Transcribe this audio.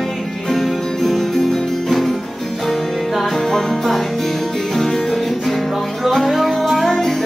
ดี นานพ้นไปกี่ปีก็ยังทิ้งร่องรอยเอาไว้